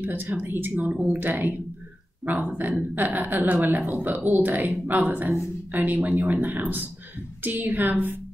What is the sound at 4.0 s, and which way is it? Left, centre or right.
Speech, right.